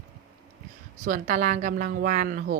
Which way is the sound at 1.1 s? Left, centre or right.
Right.